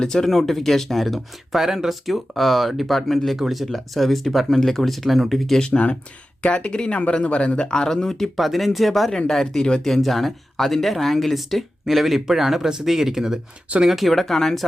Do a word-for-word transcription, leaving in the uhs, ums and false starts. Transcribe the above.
വിളിച്ചൊരു notification ആയിരുന്നു. Fire and rescue ഡിപ്പാർട്ട്മെൻറ്റിലേക്ക് വിളിച്ചിട്ടുള്ള, service ഡിപ്പാർട്ട്മെൻറ്റിലേക്ക് വിളിച്ചിട്ടുള്ള നോട്ടിഫിക്കേഷനാണ്. Category number എന്ന് പറയുന്നത് അറുന്നൂറ്റി പതിനഞ്ച് ബാർ രണ്ടായിരത്തി ഇരുപത്തി അഞ്ചാണ്. അതിന്റെ റാങ്ക് ലിസ്റ്റ് നിലവിൽ ഇപ്പോഴാണ് പ്രസിദ്ധീകരിക്കുന്നത്. സോ നിങ്ങൾക്ക് ഇവിടെ കാണാൻ.